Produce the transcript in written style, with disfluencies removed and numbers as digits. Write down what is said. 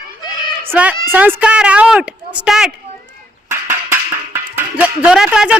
संस्कार out. Start. जोरात वाजव.